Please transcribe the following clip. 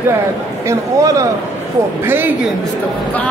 That in order for pagans to